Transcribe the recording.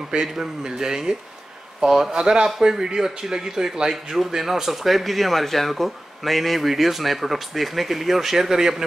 Page में भी मिल जाएंगे। और अगर आपको ये वीडियो अच्छी लगी तो एक लाइक ज़रूर देना और सब्सक्राइब कीजिए हमारे चैनल को नई नई वीडियोस, नए प्रोडक्ट्स देखने के लिए, और शेयर करिए अपने।